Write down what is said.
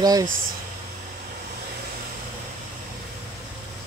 Guys.